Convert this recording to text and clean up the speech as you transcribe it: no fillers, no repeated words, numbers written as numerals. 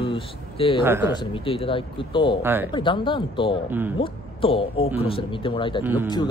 して多くの人に見ていただくと、やっぱりだんだんと、もっと多くの人に見てもらいたいという欲求。